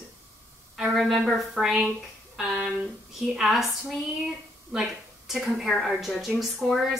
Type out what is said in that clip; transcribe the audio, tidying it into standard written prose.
I remember Frank, he asked me like to compare our judging scores.